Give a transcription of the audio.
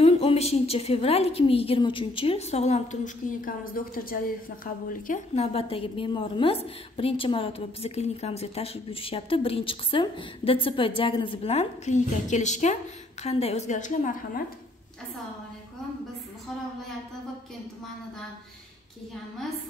Bugun 15 fevral 2023 yil Sog'lom turmush klinikamiz doktor Jalilovni qabuliga navbatdagi bemorimiz birinchi marotaba bizni klinikamizga tashrif buyurishyapti. Birinchi qism DCP diagnozi bilan klinikaga kelishgan. Qanday o'zgarishlar, marhamat. Assalomu alaykum. Biz Buxoro viloyati Vobkent tumanidan kelganmiz.